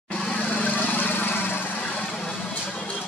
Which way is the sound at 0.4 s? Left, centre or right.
Left.